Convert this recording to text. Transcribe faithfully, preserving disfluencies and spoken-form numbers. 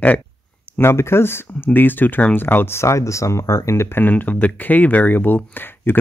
x. Now, because these two terms outside the sum are independent of the k variable, you can